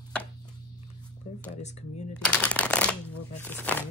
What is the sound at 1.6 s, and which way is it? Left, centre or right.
Speech, left.